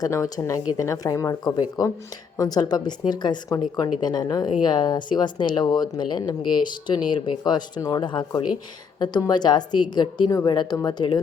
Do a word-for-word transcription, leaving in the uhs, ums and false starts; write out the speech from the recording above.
ನಾವು ಚೆನ್ನಾಗಿ ಇದನ್ನು ಫ್ರೈ ಮಾಡ್ಕೋಬೇಕು. ಒಂದು ಸ್ವಲ್ಪ ಬಿಸಿನೀರು ಕಾಯಿಸ್ಕೊಂಡು ಇಟ್ಕೊಂಡಿದ್ದೆ ನಾನು. ಈ ಹಸಿ ವಾಸನೆ ಎಲ್ಲ ಹೋದ್ಮೇಲೆ ನಮಗೆ ಎಷ್ಟು ನೀರು ಬೇಕೋ ಅಷ್ಟು ನೋಡಿ ಹಾಕ್ಕೊಳ್ಳಿ. ತುಂಬ ಜಾಸ್ತಿ ಗಟ್ಟಿನೂ ಬೇಡ, ತುಂಬ ತೆಳು.